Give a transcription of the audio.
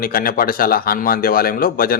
కన్య పాఠశాల హనుమాన్ దేవాలయంలో భజన.